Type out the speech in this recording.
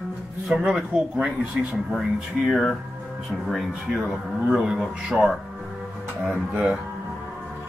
Some really cool grain. You see some grains here, some grains here. Really look sharp. And